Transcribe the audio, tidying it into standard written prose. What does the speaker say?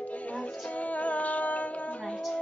Left, right.